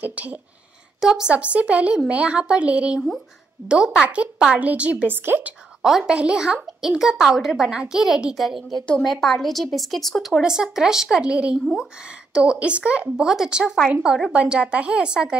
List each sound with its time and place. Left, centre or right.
0.0 s speech: right
1.0 s a child's voice: centre
1.3 s a child's voice: right
5.0 s a woman's voice: right
5.8 s a woman's voice: centre
10.4 s a child's voice: centre
13.0 s a child's voice: centre